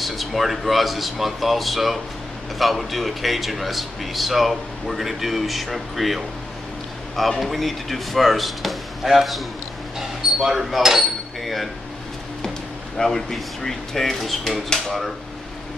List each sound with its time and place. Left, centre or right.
0.0 s speech: centre
9.9 s a sound: centre
12.9 s speech: centre